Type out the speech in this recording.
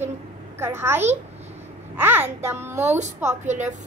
Kadhai, and the most popular